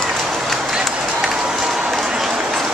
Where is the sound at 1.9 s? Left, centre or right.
Centre.